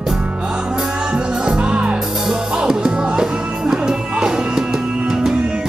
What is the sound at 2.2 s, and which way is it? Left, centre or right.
Music, centre.